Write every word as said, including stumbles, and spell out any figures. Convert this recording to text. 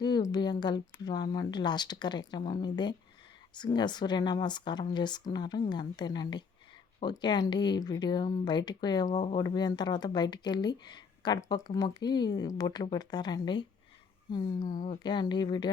బియ్యం కలిపి లాస్ట్ కార్యక్రమం ఇదే. ఇంకా సూర్య నమస్కారం చేసుకున్నారు. ఇంకా అంతేనండి. ఓకే అండి, ఈ వీడియో బయటికి ఒడిబియ్యం తర్వాత బయటికి వెళ్ళి కడపకు మొక్కి బొట్లు పెడతారండి. ఓకే అండి, ఈ వీడియో.